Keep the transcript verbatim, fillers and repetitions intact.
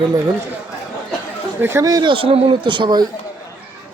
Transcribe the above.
Available. এখানে আসলে মূলত সবাই।